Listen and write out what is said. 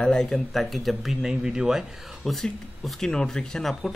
Icon, ताकि जब भी नई वीडियो आए उसकी नोटिफिकेशन आपको।